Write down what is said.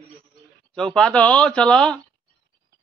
चौपा दो, चलो।